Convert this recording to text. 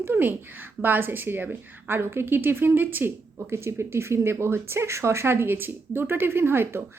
নেই, বাস এসে যাবে। আর ওকে কি টিফিন দিচ্ছি? ওকে টিফিন দেবো হচ্ছে শশা দিয়েছি, দুটো টিফিন হয়তো।